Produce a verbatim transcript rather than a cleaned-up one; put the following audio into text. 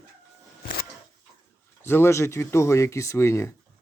Залежить від того, які свині.